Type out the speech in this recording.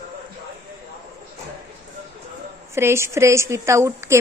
Fresh fresh without.